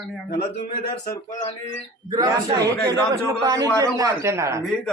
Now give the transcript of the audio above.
त्याला जिम्मेदार सरपंच आणि ग्रामसेवक आहे. ग्रामसेवकला मी वारंवार मी.